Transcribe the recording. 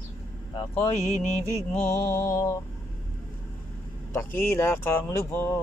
Ako'y inibig mo, dakila kang lubos.